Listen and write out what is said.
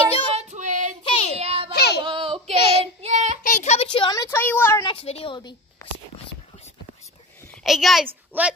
Hey, Cubachoo, I'm gonna tell you what our next video will be. Whisper, whisper, whisper, whisper. Hey guys, let.